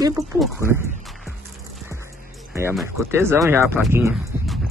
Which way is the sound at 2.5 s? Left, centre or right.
Centre.